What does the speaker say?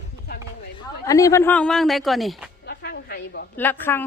ทำยังไง อันนี้เพิ่นห้องว่างได้ก่อนนี่ ละข้างไห้บ่ ละคัง